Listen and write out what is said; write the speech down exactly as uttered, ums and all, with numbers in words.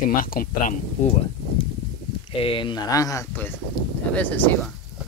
Que más compramos, uvas. Eh, naranjas, pues a veces sí va.